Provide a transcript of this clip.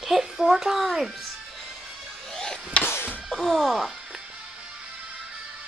Hit 4 times. Oh.